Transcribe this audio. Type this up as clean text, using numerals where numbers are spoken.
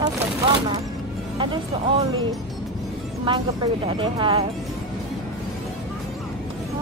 That's a bummer. And this is the only mango burger that they have.